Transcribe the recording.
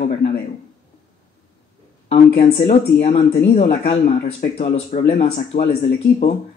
Bernabéu. Aunque Ancelotti ha mantenido la calma respecto a los problemas actuales del equipo,